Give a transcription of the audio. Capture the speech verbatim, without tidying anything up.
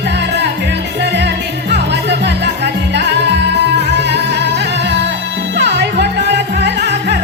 तर मिळून सऱ्यांनी आवाज मला का दिला? काय घोटाळा झाला?